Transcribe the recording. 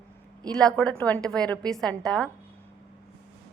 ఇలా కూడా 25 రూపీస్ అంట.